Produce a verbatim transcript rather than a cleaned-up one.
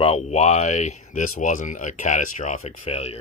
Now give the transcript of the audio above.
About why this wasn't a catastrophic failure.